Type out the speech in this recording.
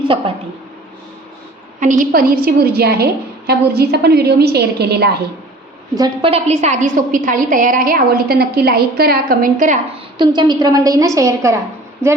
चपाती आणि ही पनीरची भुर्जी आहे. ह्या भुर्जीचा पण व्हिडिओ मी शेअर केलेला आहे. झटपट आपली साधी सोपी थाळी तयार आहे. आवडली तर नक्की लाईक करा, कमेंट करा, तुमच्या मित्रमंडळींना शेअर करा. जर